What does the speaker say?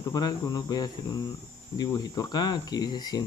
Para algunos voy a hacer un dibujito acá, aquí dice